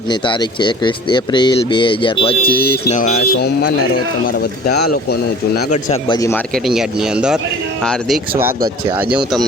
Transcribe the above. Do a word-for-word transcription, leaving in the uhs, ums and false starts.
ની તારીખ છે એકવીસ એપ્રિલ બે હજાર પચીસ નવા સોમવારના રોજ તમારા બધા લોકોનું જુનાગઢ શાકભાજી માર્કેટિંગ યાર્ડની અંદર હાર્દિક સ્વાગત છે. આજે હું તમને